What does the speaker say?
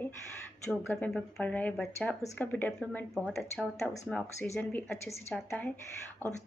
जो गर्भ में पल रहे बच्चा उसका भी डेवलपमेंट बहुत अच्छा होता है, उसमें ऑक्सीजन भी अच्छे से जाता है और।